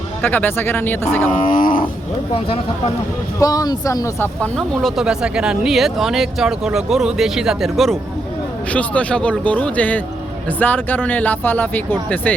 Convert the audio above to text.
কাকা, বেচা কেনা নিয়ে আছে কেমন? 55 56। 55 56 মূলত বেচা কেনা নিয়ে। অনেক চড়কলো গরু, দেশি জাতের গরু, সুস্থ সবল গরু, যে যার কারণে লাফালাফি করতেছে।